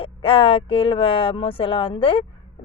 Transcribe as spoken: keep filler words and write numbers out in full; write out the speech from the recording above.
கீழ் மூசையில் வந்து.